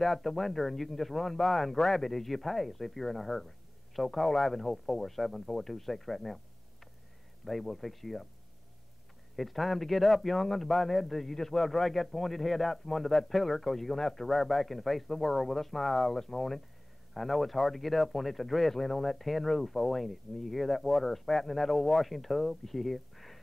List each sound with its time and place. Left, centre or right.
0.0 s a man's voice: centre
9.4 s a man's voice: centre